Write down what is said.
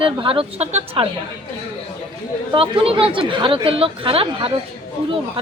ভারত সরকার ছাড়বে না। তখনই বলছে ভারতের লোক খারাপ, ভারত পুরো।